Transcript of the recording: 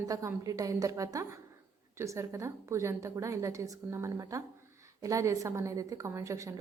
అంతా కంప్లీట్ అయిన తర్వాత చూసారు కదా, పూజ అంతా కూడా ఇలా చేసుకున్నాం అనమాట. ఎలా చేస్తామనేది అయితే కామెంట్ సెక్షన్లో.